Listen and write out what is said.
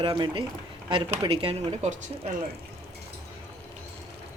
വരാൻ വേണ്ടി അരപ്പ് പിടിക്കാനും കൂടി കുറച്ച് വെള്ളം ഒഴിക്കും.